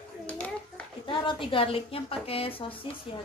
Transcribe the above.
Kita roti garlicnya pakai sosis ya.